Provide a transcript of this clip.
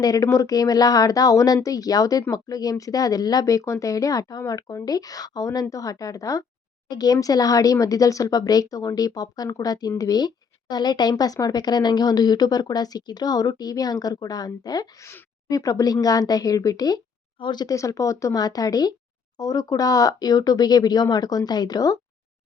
2-3 ಗೇಮೆಲ್ಲ ಆಡ್ದ. ಅವನಂತೂ ಯಾವುದೇ ಮಕ್ಕಳು ಗೇಮ್ಸ್ ಇದೆ ಅದೆಲ್ಲ ಬೇಕು ಅಂತ ಹೇಳಿ ಹಠ ಮಾಡ್ಕೊಂಡು ಅವನಂತೂ ಆಟ ಆಡ್ದ. ಗೇಮ್ಸ್ ಎಲ್ಲ ಆಡಿ ಮಧ್ಯದಲ್ಲಿ ಸ್ವಲ್ಪ ಬ್ರೇಕ್ ತೊಗೊಂಡು ಪಾಪ್ಕಾರ್ನ್ ಕೂಡ ತಿಂದ್ವಿ. ಅಲ್ಲೇ ಟೈಮ್ ಪಾಸ್ ಮಾಡಬೇಕಾದ್ರೆ ನನಗೆ ಒಂದು ಯೂಟ್ಯೂಬರ್ ಕೂಡ ಸಿಕ್ಕಿದ್ರು. ಅವರು TV anchor ಕೂಡ ಅಂತೆ, ಪ್ರಭುಲಿಂಗ ಅಂತ ಹೇಳಿಬಿಟ್ಟು. ಅವ್ರ ಜೊತೆ ಸ್ವಲ್ಪ ಹೊತ್ತು ಮಾತಾಡಿ ಅವರು ಕೂಡ ಯೂಟ್ಯೂಬಿಗೆ ವಿಡಿಯೋ ಮಾಡ್ಕೊತಾ ಇದ್ರು.